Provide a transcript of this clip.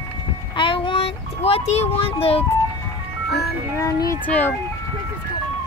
What do you want, Luke? You're on YouTube.